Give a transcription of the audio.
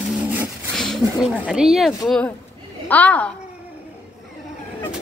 بوه عليا بوه.